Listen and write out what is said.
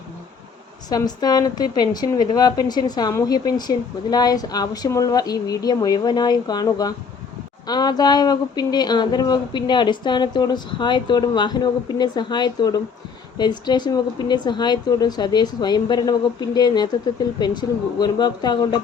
സംസ്ഥാനത്ത് pension, വിധവാ pension, സാമൂഹ്യ pension മുതലായ ആവശ്യമുള്ളവർ ഈ വീഡിയോ മുഴുവനായും കാണുക. ആദായ വകുപ്പിന്റെ, ആധാർ വകുപ്പിന്റെ അടിസ്ഥാനത്തോടും സഹായത്തോടും, വാഹന വകുപ്പിന്റെ സഹായത്തോടും, രജിസ്ട്രേഷൻ വകുപ്പിന്റെ സഹായത്തോടും, തദ്ദേശ സ്വയംഭരണ വകുപ്പിന്റെ നേതൃത്വത്തിൽ പെൻഷൻ ഗുണഭോക്താക്കളുടെ.